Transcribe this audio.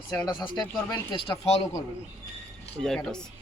চ্যানেলটা সাবস্ক্রাইব করবেন, পেজটা ফলো করবেন। ওই আরেকটা আছে।